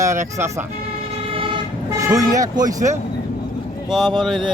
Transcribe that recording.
আর এক চাচা শুইনা কইছে, আবার।